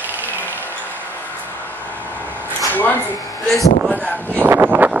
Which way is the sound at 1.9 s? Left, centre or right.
Left.